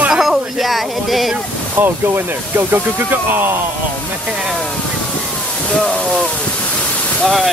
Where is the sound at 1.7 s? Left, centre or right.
Right.